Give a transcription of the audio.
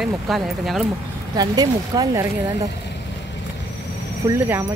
മുക്കാലായിട്ട് ഞങ്ങൾ 2:45 ഇറങ്ങിയതാണ്ടോ. ഫുള്ള്.